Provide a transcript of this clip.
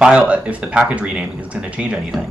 If the package renaming is going to change anything.